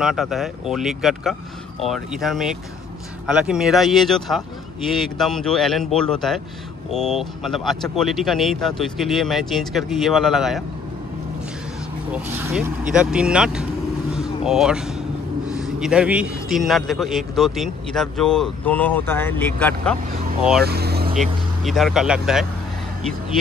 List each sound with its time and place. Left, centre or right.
0.0 s a man's voice: centre
12.1 s a man's voice: centre
14.1 s vehicle: centre
15.5 s a man's voice: centre
20.6 s vehicle: right
21.2 s a man's voice: centre